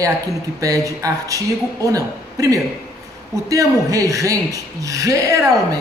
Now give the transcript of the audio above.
É aquilo que pede artigo ou não. Primeiro, o termo regente, geralmente,